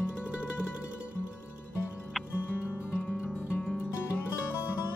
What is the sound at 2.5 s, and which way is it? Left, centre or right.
Music, left.